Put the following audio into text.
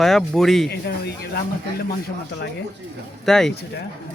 বড়ি। এটা ওই রান্না করলে মাংসের মতো লাগে। তাই? কিছুটা।